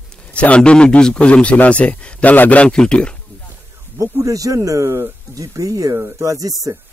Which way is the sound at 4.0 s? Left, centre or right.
Right.